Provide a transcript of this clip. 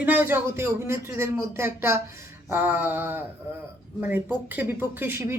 অভিনয় জগতে অভিনেত্রীদের মধ্যে একটা মানে পক্ষে বিপক্ষে শিবির।